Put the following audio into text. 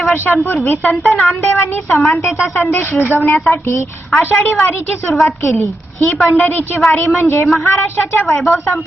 वर्षांपूर्वी संत नामदेवांनी समानतेचा संदेश रुजवण्यासाठी आषाढी वारीची सुरुवात केली. ही पंढरीची वारी म्हणजे महाराष्ट्राच्या वैभव.